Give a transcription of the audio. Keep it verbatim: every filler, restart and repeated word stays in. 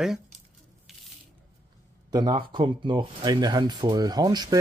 Danach kommt noch eine Handvoll Hornspäne.